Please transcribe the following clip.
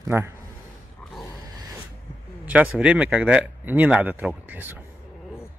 На. Сейчас время, когда не надо трогать лису.